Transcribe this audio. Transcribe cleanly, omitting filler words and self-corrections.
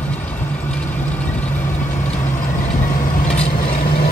(no speech)